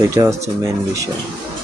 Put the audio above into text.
এটা হচ্ছে মেন বিষয়।